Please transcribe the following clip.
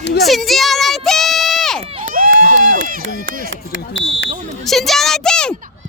신지연 화이팅! 구정이 통했어. 구정이 통했어. 신지연 화이팅!